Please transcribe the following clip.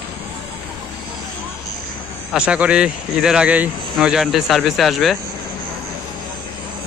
আশা করি ঈদের আগেই নৌযানটি সার্ভিসে আসবে।